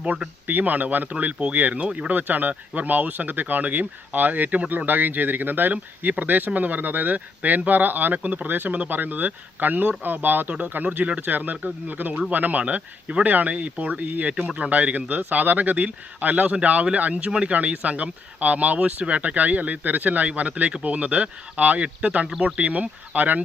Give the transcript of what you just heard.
Bolt ടീമാണ് വനത്തിനുള്ളിൽ പോവുകയായിരുന്നു. ഇവിടെ വെച്ചാണ് ഇവർ മാവോയിസ്റ്റ് സംഘത്തെ കാണുകയും ഏറ്റുമുട്ടൽ ഉണ്ടാകുകയും ചെയ്തിരിക്കുന്നത്. എന്തായാലും ഈ പ്രദേശം എന്ന് പറയുന്നത്, അതായത് തേൻപാറ ആനക്കുന്ന് പ്രദേശം എന്ന് പറയുന്നത് കണ്ണൂർ ഭാഗത്തോട്, കണ്ണൂർ ജില്ലയോട് ചേർന്ന് നിൽക്കുന്ന ഉൾവനമാണ്. ഇവിടെയാണ് ഇപ്പോൾ ഈ ഏറ്റുമുട്ടൽ ഉണ്ടായിരിക്കുന്നത്. സാധാരണഗതിയിൽ എല്ലാ ദിവസവും രാവിലെ 5 മണിക്കാണ് ഈ സംഘം മാവോയിസ്റ്റ് വേട്ടയ്ക്കായി അല്ലെങ്കിൽ തെരച്ചിലിനായി വനത്തിലേക്ക് പോകുന്നത്. 8 തണ്ടർബോൾട്ട് ടീമും 2